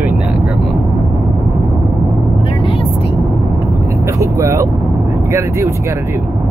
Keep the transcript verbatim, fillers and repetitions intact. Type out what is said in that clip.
Doing that, Grandma? Well, they're nasty. Well, you gotta do what you gotta do.